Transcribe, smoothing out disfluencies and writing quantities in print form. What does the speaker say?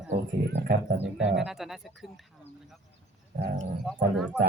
โอเคนะครับ ตอนนี้ก็ ก็น่าจะครึ่งทาง ตำรวจตา